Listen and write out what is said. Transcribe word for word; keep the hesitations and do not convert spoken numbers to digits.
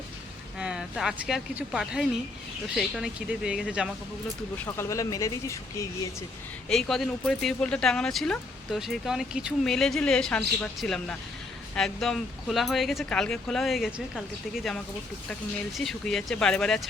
হ্যাঁ, তো আজকে আর কিছু পাঠাইনি, তো সেই কারণে খিদে পেয়ে গেছে। জামা কাপড়গুলো তুলবো, সকালবেলা মেলে দিয়েছি, শুকিয়ে গিয়েছে। এই কদিন উপরে তিরপলটা টাঙানো ছিল, তো সেই কারণে কিছু মেলে ঝেলে শান্তি পাচ্ছিলাম না, একদম খোলা হয়ে গেছে। কালকে খোলা হয়ে গেছে, কালকে থেকে জামা কাপড় টুকটাক মেলছি, শুকিয়ে যাচ্ছে, বারে বারে আর।